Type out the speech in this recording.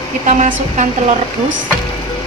Kita masukkan telur rebus.